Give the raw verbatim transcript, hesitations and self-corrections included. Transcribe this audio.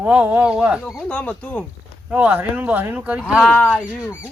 ઓ ઓ ઓ. પેલું શું નામ હતું? ઓ હરીનું બહરીનું કરી. હા, એ.